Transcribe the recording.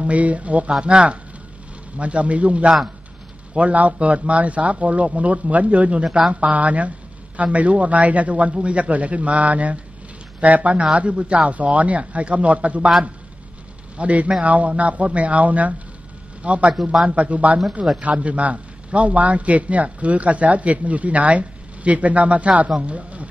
มีโอกาสหน้า มันจะมียุ่งยาก คนเราเกิดมาในสากลโลกมนุษย์เหมือนยืนอยู่ในกลางป่าเนี่ยท่านไม่รู้อะไรเนี่ยจะวันพรุ่งนี้จะเกิดอะไรขึ้นมาเนี่ย แต่ปัญหาที่พระเจ้าสอนเนี่ยให้กำหนดปัจจุบัน อดีตไม่เอาอนาคตไม่เอานะ เอาปัจจุบันปัจจุบันมันเกิดทันขึ้นมาเพราะวางจิตเนี่ยคือกระแสจิตมันอยู่ที่ไหนจิตเป็นธรรมชาติต้อง